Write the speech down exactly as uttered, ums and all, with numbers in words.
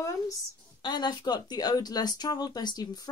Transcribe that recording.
Poems. And I've got The Ode Less Travelled by Stephen Fry.